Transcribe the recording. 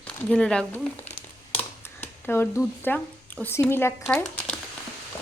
ঢেলে রাখবো। তারপর দুধটা ও সিমিল্যাক খায়।